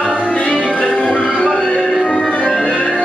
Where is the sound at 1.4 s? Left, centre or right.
Centre.